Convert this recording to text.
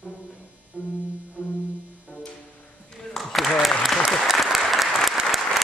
Yeah.